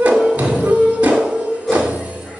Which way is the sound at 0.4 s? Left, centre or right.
Right.